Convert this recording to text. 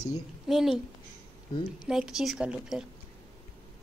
नहीं, मैं एक चीज़ कर लूँ फिर।